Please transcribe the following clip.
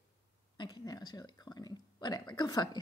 Okay, that was really corny. Whatever, go fuck yourself.